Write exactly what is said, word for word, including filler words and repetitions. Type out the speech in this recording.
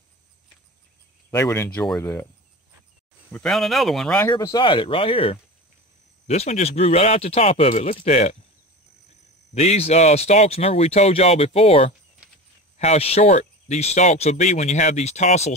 They would enjoy that. We found another one right here beside it, right here. This one just grew right out the top of it. Look at that. These uh, stalks, remember we told y'all before how short these stalks will be when you have these tassel